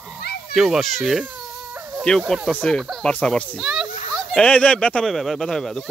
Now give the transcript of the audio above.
কেউ বা শুয়ে, কেউ করতেছে পারসা পারছি। এই যে ব্যথা পাবে, ব্যথা পাবে।